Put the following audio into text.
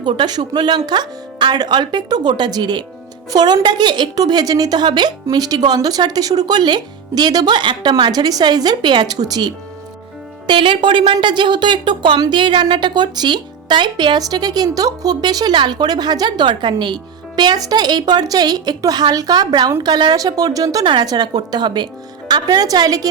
গোটা শুকনো লঙ্কা আর অল্প একটু গোটা জিরে। ফোড়নটাকে একটু ভেজে নিতে হবে। মিষ্টি গন্ধ ছাড়তে শুরু করলে দিয়ে দেবো একটা মাঝারি সাইজের পেঁয়াজ কুচি। তেলের পরিমাণটা যেহেতু একটু কম দিয়েই রান্নাটা করছি, তাই পেঁয়াজটাকে কিন্তু খুব বেশি লাল করে ভাজার দরকার নেই। পেঁয়াজটা এই পর্যায়ে একটু হালকা ব্রাউন কালার আসা পর্যন্ত নাড়াচাড়া করতে হবে। আপনারা চাইলে কিন্তু